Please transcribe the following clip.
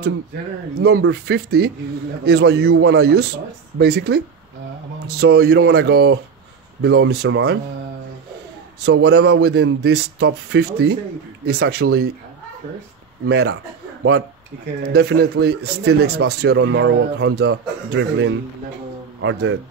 To number 50 is what you want to use, basically. So you don't want to go below Mr. Mime. So whatever within this top 50 is actually meta. But definitely Steelix, Bastiodon, Marowak, Haunter, Drifblim are the